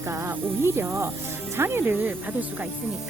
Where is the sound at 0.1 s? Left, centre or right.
Right.